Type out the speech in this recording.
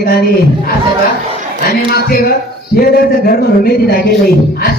कांदे. असं का? आणि मागचे ग? ते जर घर म्हणून मेथी टाकेल बाई. असं.